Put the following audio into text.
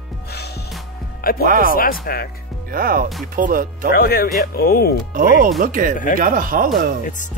I pulled this last pack. Yeah, you pulled a double. Okay, yeah. Oh. Oh, look at it. We got a holo. It's